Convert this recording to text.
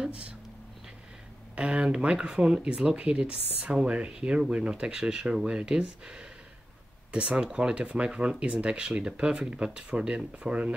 And microphone is located somewhere here. We're not actually sure where it is. The sound quality of microphone isn't actually the perfect, but for an